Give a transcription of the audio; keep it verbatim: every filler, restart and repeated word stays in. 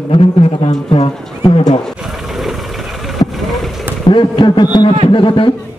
मदनको एउटा मञ्च चौध। यस खेलको समाप्ति लगतै।